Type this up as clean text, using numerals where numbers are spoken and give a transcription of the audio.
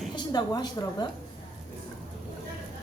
하신다고 하시더라고요.